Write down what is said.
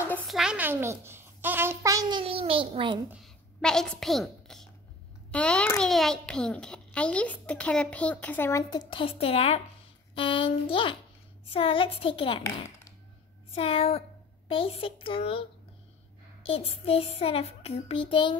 The slime I made, and I finally made one, but it's pink. And I don't really like pink. I used the color pink because I wanted to test it out, and yeah. So let's take it out now. So basically, it's this sort of goopy thing.